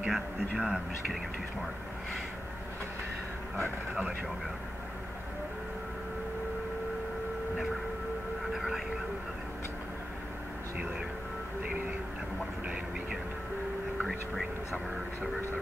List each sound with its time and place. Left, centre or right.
0.1 s speech: centre
8.5 s speech: centre
12.6 s vehicle: centre
14.0 s whispering: centre